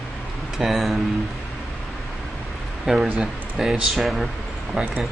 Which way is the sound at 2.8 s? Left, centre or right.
Centre.